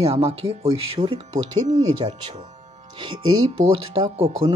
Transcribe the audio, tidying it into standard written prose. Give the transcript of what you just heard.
আমাকে ঐশ্বরিক পথে নিয়ে যাচ্ছ। এই পথটা কখনো